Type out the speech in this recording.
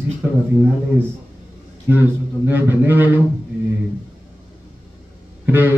Insisto, las finales y nuestro torneo benévolo. Creo